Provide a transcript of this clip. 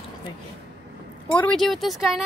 Thank you. What do we do with this guy now?